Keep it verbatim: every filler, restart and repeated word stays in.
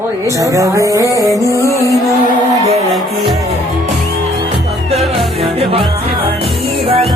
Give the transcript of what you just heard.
ಜಗವೇ ನೀನು ಗೆಳತಿಯೇ. ಜೀವದ.